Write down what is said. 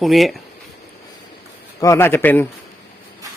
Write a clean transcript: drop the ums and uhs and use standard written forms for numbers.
รุ่งนี้ ก็น่าจะเป็น